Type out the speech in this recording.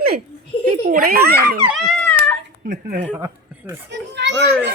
এই পড়েই গেল।